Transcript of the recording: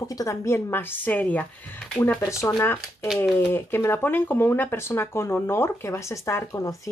poquito también más seria. Una persona que me la ponen como una persona con honor que vas a estar conociendo.